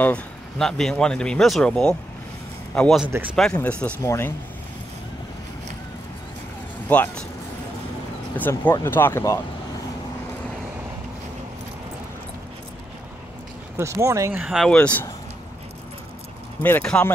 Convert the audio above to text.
Of not wanting to be miserable, I wasn't expecting this this morning, but it's important to talk about. This morning, I made a comment.